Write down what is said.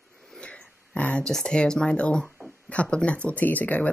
Just here's my little cup of nettle tea to go with.